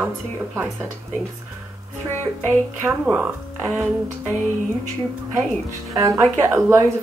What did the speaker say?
How to apply certain things through a camera and a YouTube page. I get loads of